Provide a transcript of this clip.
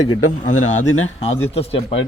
കിട്ടും. അതിനെ ആദ്യത്തെ സ്റ്റെപ്പായിട്ട്.